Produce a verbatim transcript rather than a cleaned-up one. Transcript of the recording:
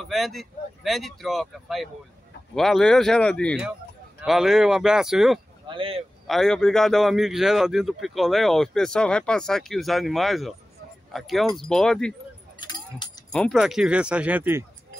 Vende, vende e troca, faz rolo. Valeu, Geraldinho. Valeu? Valeu, um abraço, viu? Valeu. Aí, obrigado ao amigo Geraldinho do Picolé, ó. O pessoal vai passar aqui os animais, ó. Aqui é uns bodes. Vamos pra aqui ver se a gente...